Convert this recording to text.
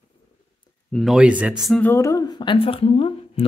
neu setzen würde, einfach nur.